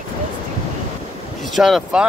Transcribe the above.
He's trying to find.